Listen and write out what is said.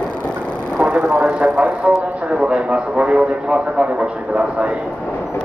到着の列車、回送電車でございます。ご利用できませんのでご注意ください。